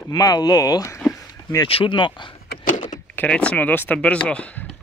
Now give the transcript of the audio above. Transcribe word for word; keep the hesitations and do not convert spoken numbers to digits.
Malo mi je čudno, ker recimo dosta brzo.